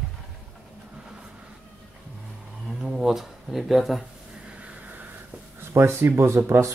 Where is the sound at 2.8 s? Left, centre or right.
Centre.